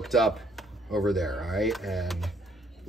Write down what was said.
Up over there, all right? And